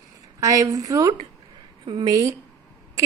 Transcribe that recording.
I would make.